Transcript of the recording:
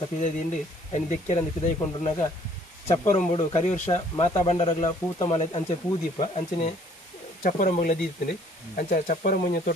ಪಿದೈದಿಂಡು ಐನ್ ದೆಕ್ಕೆರಂದು ಪಿದೈಕೊಂಡ್ರುನಾಗ ಚಪ್ಪರೊಂಬುಡು ಕರಿ ವರ್ಷ ಮಾತಾ ಬಂಡರಗ್ಲ ಪೂತ ಮಾಲೆ ಅಂಚೆ ಪೂದೀಪ ಅಂಚನೆ ಚಪ್ಪರೊಂಬುಗ್ಲ ದೀಪುಂಡು. ಅಂಚ ಚಪ್ಪರೊಂಬು.